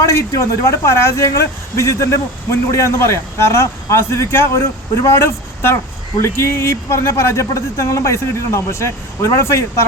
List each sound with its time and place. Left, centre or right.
0.0 s speech: left